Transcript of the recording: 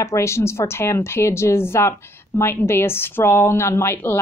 Preparations for 10 pages that mightn't be as strong and might